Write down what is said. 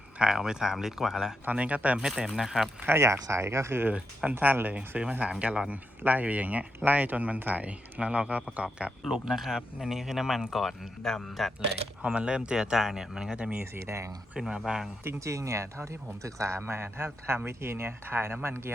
ถ่ายเอาไป 3 ลิตรกว่าแล้ว ตอนนี้ก็เติมให้เต็มนะครับ ถ้าอยากใสก็คือสั้นๆเลยซื้อมา 3 แกลลอน ไล่ไปอย่างเงี้ย ไล่จนมันใส แล้วเราก็ประกอบกับลุบนะครับในนี้คือน้ำมันก่อนดำจัดเลย พอมันเริ่มเจือจางเนี่ย มันก็จะมีสีแดงขึ้นมาบ้าง จริงๆเนี่ย เท่าที่ผมศึกษามา ถ้าทำวิธีเนี้ยถ่ายน้ำมันเกียร์